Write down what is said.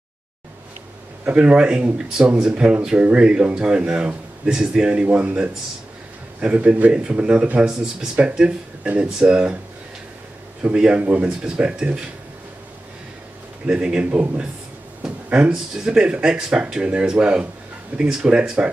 I've been writing songs and poems for a really long time now. This is the only one that's ever been written from another person's perspective, and it's from a young woman's perspective, living in Bournemouth. And there's a bit of X Factor in there as well. I think it's called X Factor.